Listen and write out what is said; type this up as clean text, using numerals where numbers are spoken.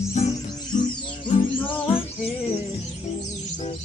When no one here.